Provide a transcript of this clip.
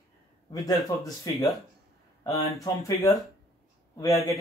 With the help of this figure, and from figure we are getting.